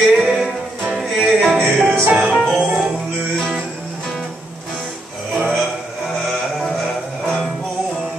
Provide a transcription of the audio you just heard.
Yes, I'm homeless. I'm homeless.